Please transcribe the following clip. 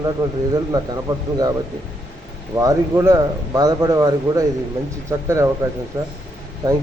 ఉన్నటువంటి రిజల్ట్ నాకు కనపడుతుంది కాబట్టి వారికి కూడా, బాధపడే వారికి కూడా ఇది మంచి చక్కని అవకాశం సార్. Thank.